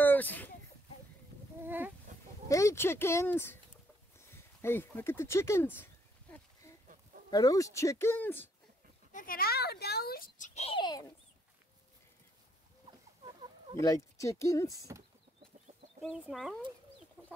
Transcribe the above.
Hey, chickens! Hey, look at the chickens. Are those chickens? Look at all those chickens. You like chickens? Is he smiling?